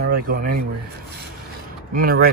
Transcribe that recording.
Not really going anywhere. I'm gonna write.